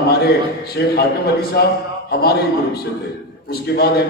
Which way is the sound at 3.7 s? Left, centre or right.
Left.